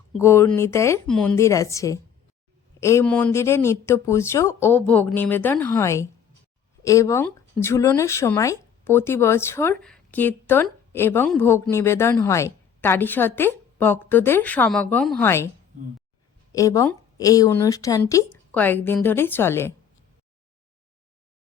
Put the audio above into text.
গৌরনিতাইয়ের মন্দির আছে। এই মন্দিরে নিত্য পুজো ও ভোগ নিবেদন হয় এবং ঝুলনের সময় প্রতি বছর কীর্তন এবং ভোগ নিবেদন হয়। তারই সাথে ভক্তদের সমাগম হয় এবং এই অনুষ্ঠানটি কয়েকদিন ধরে চলে।